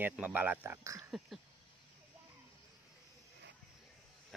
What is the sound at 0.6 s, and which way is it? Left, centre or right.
Speech, right.